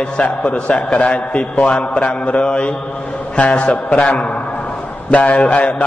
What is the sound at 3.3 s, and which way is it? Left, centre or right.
Mantra, left.